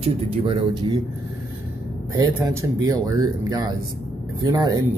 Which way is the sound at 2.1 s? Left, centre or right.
Centre.